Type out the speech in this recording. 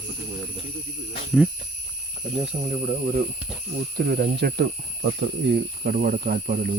കഴിഞ്ഞ ദിവസങ്ങളിവിടെ ഒത്തിരി ഒരു 5-8 10 ഈ കടുവയുടെ കാൽപ്പാടുകൾ.